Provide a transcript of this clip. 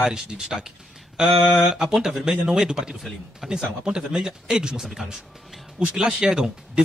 De destaque. A Ponta Vermelha não é do Partido Frelimo. Atenção, a Ponta Vermelha é dos moçambicanos. Os que lá chegam.